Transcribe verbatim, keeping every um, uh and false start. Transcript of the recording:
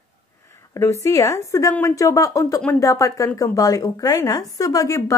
Rusia sedang mencoba untuk mendapatkan kembali Ukraina sebagai